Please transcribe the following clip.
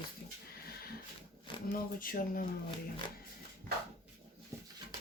Новочорномор'я.